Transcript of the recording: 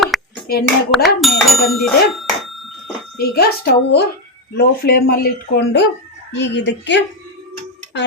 ಎಣ್ಣೆ ಕೂಡ ಮೇಲೆ ಬಂದಿದೆ. ಈಗ ಸ್ಟವ್ ಲೋ ಫ್ಲೇಮಲ್ಲಿ ಇಟ್ಕೊಂಡು ಈಗ ಇದಕ್ಕೆ.